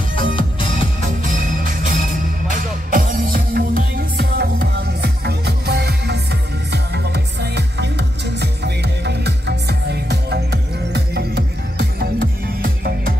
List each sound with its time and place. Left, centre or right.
0.1 s music: left
1.2 s music: right